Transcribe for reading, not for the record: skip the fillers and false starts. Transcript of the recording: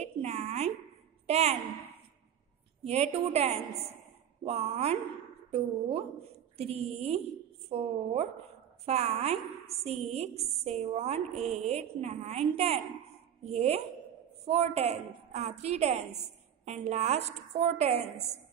9, 10. ये 2 tens. 1, 2, 3, 4, 5, 6, 7, 8, 9, 10. ये 4 tens, 3 tens and last 4 tens.